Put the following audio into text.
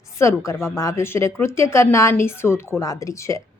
શરૂ કરવામાં આવ્યો છે અને કૃત્ય કરનારની શોધખોળ આદરી છે.